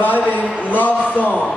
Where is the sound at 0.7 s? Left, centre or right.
Left.